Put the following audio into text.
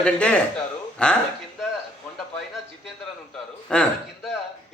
ఏంటంటే ఉంటారు. కింద కొండ పైన జితేంద్ర అని ఉంటారు. కింద.